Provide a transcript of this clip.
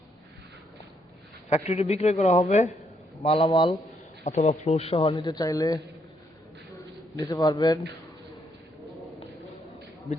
ফ্যাক্টরিটি বিক্রয় করা হবে। মালামাল অথবা ফ্লোর সহ নিতে চাইলে নিতে পারবেন।